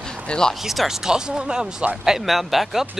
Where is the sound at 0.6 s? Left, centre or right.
Centre.